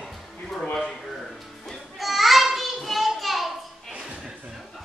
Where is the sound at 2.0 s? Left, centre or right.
Centre.